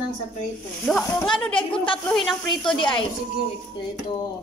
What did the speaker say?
Sa prito. Duha, ngano di kung tatluhin ang prito di ay? Sige, prito.